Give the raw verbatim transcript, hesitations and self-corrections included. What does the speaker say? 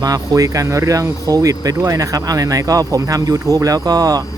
มาคุยกันเรื่องโควิดไปด้วยนะครับ เอาไหนๆก็ผมทำ YouTube แล้วก็